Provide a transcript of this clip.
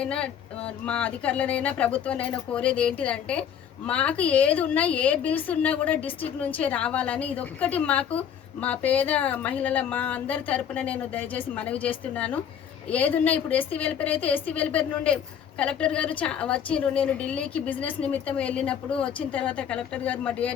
మా అధికారులనైనా ప్రభుత్వాన్నైనా కోరేది ఏంటిదంటే, మాకు ఏది ఉన్నా ఏ బిల్స్ ఉన్నా కూడా డిస్ట్రిక్ట్ నుంచే రావాలని ఇదొక్కటి మాకు మా పేద మహిళల మా అందరి తరపున నేను దయచేసి మనవి చేస్తున్నాను. ఏదున్నా ఇప్పుడు ఎస్సీ వెల్ఫేర్ అయితే ఎస్సీ వెల్ఫేర్ నుండే కలెక్టర్ గారు వచ్చిండ్రు. నేను ఢిల్లీకి బిజినెస్ నిమిత్తం వెళ్ళినప్పుడు వచ్చిన తర్వాత కలెక్టర్ గారు మా డిఆర్.